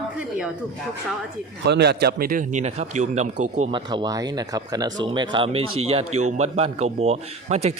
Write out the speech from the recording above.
คืนเดียวทุกเสาร์อาทิตย์ค่ะ ขออนุญาตจับไม่เด้อนี่นะครับโยมนำโกโก้มาถวายนะครับคณะสงฆ์แม่ค้าแม่ชีญาติโยมวัดบ้านเกาบัวมาจาก